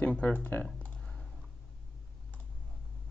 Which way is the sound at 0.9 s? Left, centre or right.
Centre.